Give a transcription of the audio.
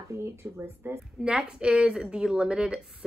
Happy to list this. Next is the limited